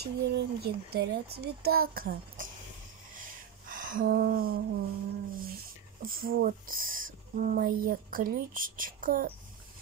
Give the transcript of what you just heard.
Активируем янтаря цветака. Вот моя колечко.